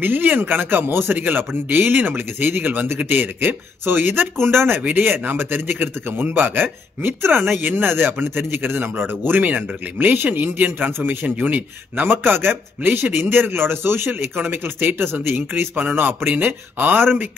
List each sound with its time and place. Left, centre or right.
0.0 s a man's voice: right